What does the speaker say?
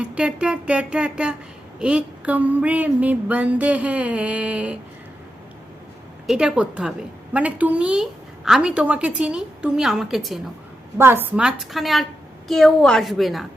টা টা টা টা টা এক কমরে মে বন্ধ হ্যায়, এটা করতে হবে। মানে আমি তোমাকে চিনি, তুমি আমাকে চেনো, বাস, মাঝখানে আর কেউ আসবে না।